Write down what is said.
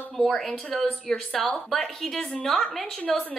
More into those yourself, but he does not mention those in the